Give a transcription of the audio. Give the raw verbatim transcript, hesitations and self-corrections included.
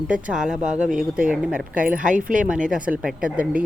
అంటే చాలా బాగా వేగుతాయండి మిరపకాయలు. హై ఫ్లేమ్ అనేది అసలు పెట్టద్దండి.